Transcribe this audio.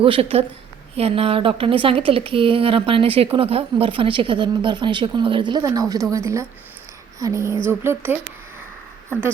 बघू शकतात, यांना डॉक्टरांनी सांगितलेलं की गरम पाण्याने शेकू नका, बर्फाने शेका. तर मी बर्फाने शेकून वगैरे दिलं त्यांना, औषध वगैरे दिलं आणि झोपलेत ते. आणि.